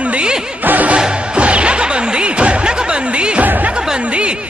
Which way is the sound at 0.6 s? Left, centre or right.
Right.